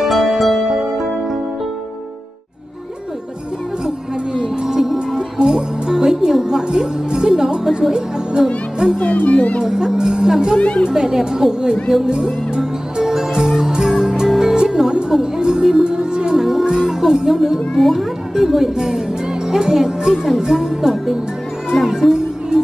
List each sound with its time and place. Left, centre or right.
0.0 s music: centre
3.8 s music: centre
9.0 s music: left
9.6 s music: centre
17.7 s music: centre
18.3 s music: centre